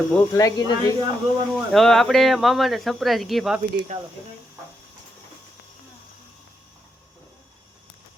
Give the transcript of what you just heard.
ભૂખ લાગી નથી. હવે આપણે મામાને સરપ્રાઈઝ ગિફ્ટ આપી દઈએ. ચાલો.